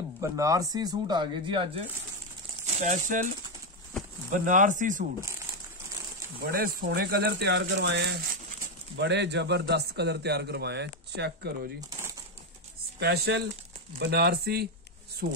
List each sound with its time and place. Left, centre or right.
0.2 s speech: centre; by 3.3 s right
4.3 s speech: right
6.4 s a man's voice: right
13.0 s a man's voice: right